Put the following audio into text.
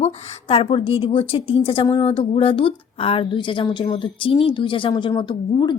তারপর দিয়ে দিব হচ্ছে 3 চা চামচের মতো গুঁড়া দুধ আর 2 চা চামচের মতো চিনি, 2 চা চামচের মতো গুড়।